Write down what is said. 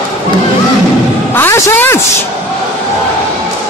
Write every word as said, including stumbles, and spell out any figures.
عاش.